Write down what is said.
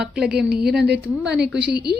ಮಕ್ಕಳಿಗೆ ನೀರಂದ್ರೆ ತುಂಬಾನೇ ಖುಷಿ. ಈ